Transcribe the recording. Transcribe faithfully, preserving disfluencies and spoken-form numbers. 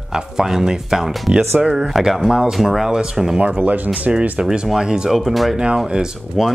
I finally found him. Yes, sir. I got Miles Morales from the Marvel Legends series. The reason why he's open right now is one,